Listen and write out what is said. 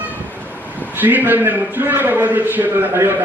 ಶ್ರೀ ಪೆರ್ನೆ ಮುಚ್ಚಿಲೋಡು ಭಗವತಿ ಕ್ಷೇತ್ರದ ಕಲಿಯೋಟ.